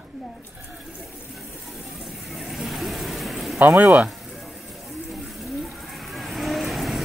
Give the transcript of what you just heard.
Да. Помыла?